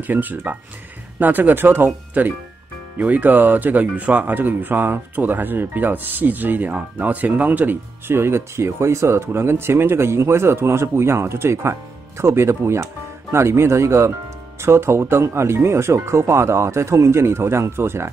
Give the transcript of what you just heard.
天纸吧。那这个车头这里有一个这个雨刷啊，这个雨刷做的还是比较细致一点啊。然后前方这里是有一个铁灰色的涂装，跟前面这个银灰色的涂装是不一样啊，就这一块特别的不一样。那里面的一个车头灯啊，里面也是有刻画的啊，在透明件里头这样做起来。